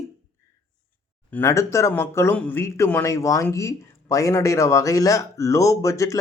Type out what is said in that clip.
நடுத்தர மக்களும் வீட்டு மனை வாங்கி பயனடைகிற வகையில் லோ பட்ஜெட்டில்.